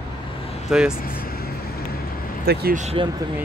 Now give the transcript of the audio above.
To jest takie święte miejsce.